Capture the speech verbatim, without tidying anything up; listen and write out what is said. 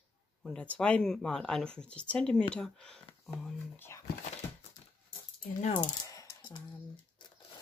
hundertzwei mal einundfünfzig Zentimeter. Und ja, genau. Ähm,